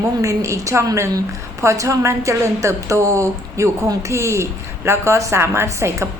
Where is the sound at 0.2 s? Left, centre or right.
Right.